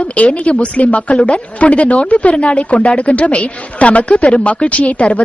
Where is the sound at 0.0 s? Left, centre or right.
Left.